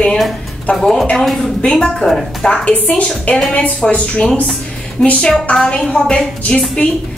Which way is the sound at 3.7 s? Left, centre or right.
Left.